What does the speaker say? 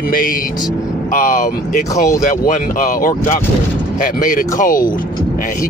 Made it cold. That one orc doctor had made it cold, and he